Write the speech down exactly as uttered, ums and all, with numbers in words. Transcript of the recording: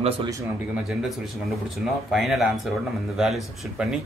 Solution கண்டுபிடிக்கிற மாதிரி general solution கண்டுபிடிச்சிருந்தோம். Final ஆன்சரோட நம்ம இந்த வேல்யூ சப்ஸ்டியூட் பண்ணி.